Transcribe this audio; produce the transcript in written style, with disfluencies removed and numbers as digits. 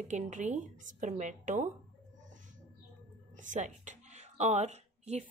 Secondary spermatocyte. और ये।